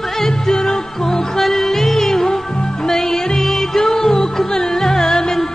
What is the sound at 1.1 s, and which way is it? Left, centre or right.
Music, centre.